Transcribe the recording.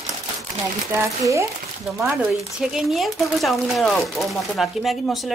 ম্যাগিটাকে তোমার ওই ছেঁকে নিয়ে করবো চাউমিনের মতন আর কি, ম্যাগির মশলা।